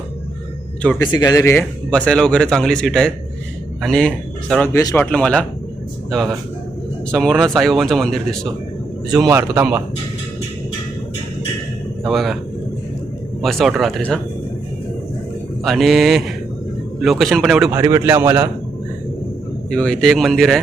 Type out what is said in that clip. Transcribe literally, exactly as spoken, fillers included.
छोटीशी गॅलरी आहे, बसायला वगैरे चांगली सीट आहे आणि सर्वात बेस्ट वाटलं मला हे बघा, समोरनं साईबाबांचं मंदिर दिसतो. झूम मारतो, थांबा. हे बघा, मस्त वाटतो रात्रीचं आणि लोकेशन पण एवढी भारी भेटले आम्हाला. हे बघा, इथे एक मंदिर आहे.